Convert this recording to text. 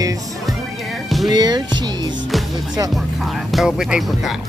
Is Gruyere cheese with apricot. Oh, with apricot.